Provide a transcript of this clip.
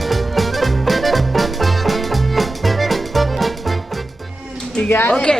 You got it?